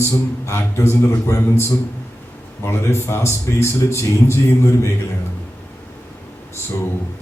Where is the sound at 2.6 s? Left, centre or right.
Left.